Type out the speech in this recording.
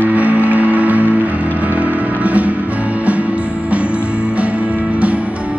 (no speech)